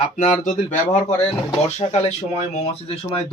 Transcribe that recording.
আপনার যদি ব্যবহার করেন বর্ষাকালের সময় মৌমাছি যে সময়।